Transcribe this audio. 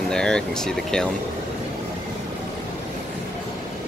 There, you can see the kiln.